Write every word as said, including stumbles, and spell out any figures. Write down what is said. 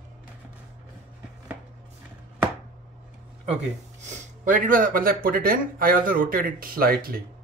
Okay, what I did was, once I put it in, I also rotated it slightly.